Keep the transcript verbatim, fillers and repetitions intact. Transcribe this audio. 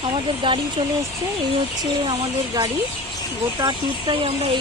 আমাদের গাড়ি চলে এসছে, এই হচ্ছে আমাদের গাড়ি। গোটা ট্যুরটাই আমরা এই।